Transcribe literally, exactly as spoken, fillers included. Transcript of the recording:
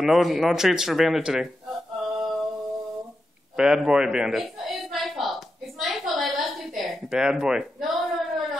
No, no treats for Bandit today. Uh-oh. Bad boy, Bandit. It's, it's my fault. It's my fault. I left it there. Bad boy. No, no, no, no.